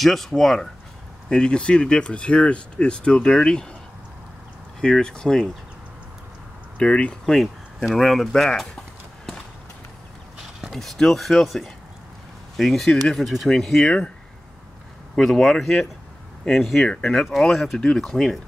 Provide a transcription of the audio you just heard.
Just water. And you can see the difference. Here is still dirty. Here is clean. Dirty, clean. And around the back, it's still filthy. And you can see the difference between here, where the water hit, and here. And that's all I have to do to clean it.